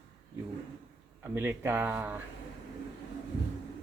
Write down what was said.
อยู่ อเมริกา